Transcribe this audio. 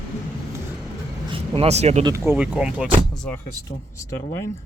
У нас є додатковий комплекс захисту Starline.